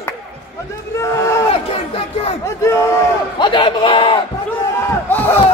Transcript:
Hadi Emre! Hadi! Hadi Emre!